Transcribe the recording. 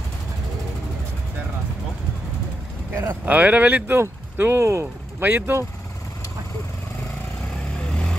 Se raspó. A ver, Abelito, tú, Mayito.